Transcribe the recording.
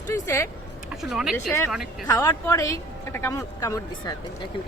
হইছে। আসলে অনেক টেস্ট, অনেক টেস্ট। খাওয়ার পরেই একটা কামড় কামড় দিছে হাতে, দেখেন।